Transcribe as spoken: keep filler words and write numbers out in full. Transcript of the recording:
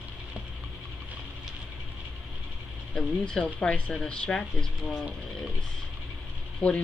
The retail price of the strap is raw is forty.